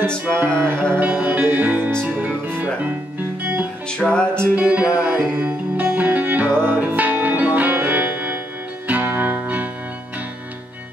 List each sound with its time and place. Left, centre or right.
0.3 s music: right
4.0 s music: centre
4.6 s music: right